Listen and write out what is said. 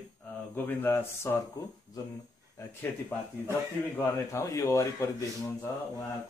गोविन्द सरको जुन खेतीपाती जति पनि गर्ने ठाउँ यो वरिपरि देख्नुहुन्छ उहाँको।